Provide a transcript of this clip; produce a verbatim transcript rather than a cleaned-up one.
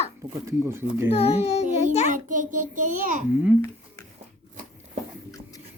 똑같은 거 두 개. 음.